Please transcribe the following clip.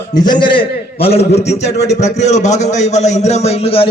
నిజంగానే వాళ్ళను గుర్తించేటువంటి ప్రక్రియలో భాగంగా ఇవాళ ఇందిరమ్మ ఇల్లు కానీ.